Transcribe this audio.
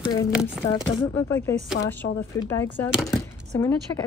Random stuff. Doesn't look like they slashed all the food bags up. So I'm gonna check.